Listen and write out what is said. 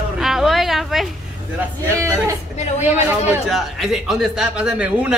Ah, oigan, pues. ¿Será cierto? Me lo voy a llevar. No, mucha. ¿Dónde está? Pásame una.